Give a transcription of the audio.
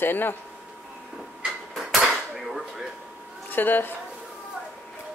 Said no. Ain't gonna work for that. Said that.